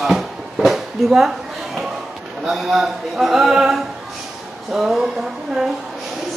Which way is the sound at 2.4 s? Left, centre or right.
Centre.